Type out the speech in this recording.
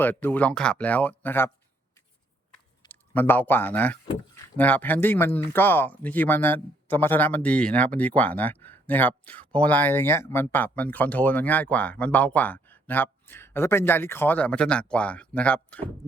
ปิดดูลองขับแล้วนะครับ มันเบากว่านะ นะครับ handling มันก็จริงๆมันนะสมรรถนะมันดีนะครับ มันดีกว่านะนี่ครับพวงมาลัยอะไรเงี้ยมันปรับมัน control มันง่ายกว่า มันเบากว่านะครับแต่ถ้าเป็น Yaris Cross อ่ะมันจะหนักกว่านะครับ